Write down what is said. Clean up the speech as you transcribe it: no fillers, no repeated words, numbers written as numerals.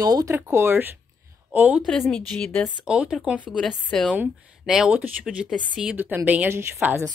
Outra cor, outras medidas, outra configuração, né? Outro tipo de tecido também a gente faz. É